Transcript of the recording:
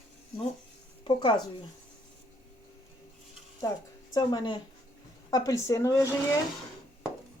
Ну, показую. Так, це в мене апельсинове желе.